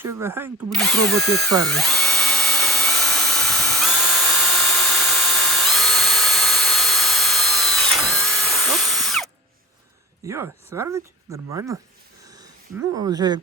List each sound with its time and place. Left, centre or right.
0.0 s speech: centre
1.6 s drill: centre
10.2 s speech: centre
12.9 s speech: centre